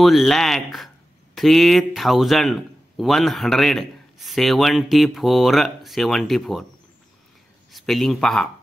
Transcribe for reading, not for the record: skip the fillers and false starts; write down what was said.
2,03,174 74. Spelling पहा.